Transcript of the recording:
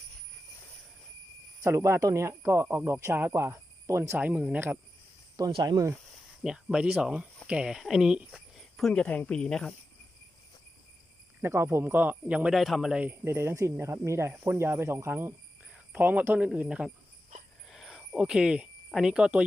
สรุปว่าต้นนี้ก็ออกดอกช้ากว่าต้นสายมือนะครับ ต้นสายมือเนี่ยใบที่2แก่อันนี้เพิ่งจะแทงปีนะครับ แล้วก็ผมก็ยังไม่ได้ทำอะไรใดๆทั้งสิ้นนะครับ มีแต่พ่นยาไป2ครั้ง พร้อมกับต้นอื่นๆนะครับ โอเค อันนี้ก็ตัว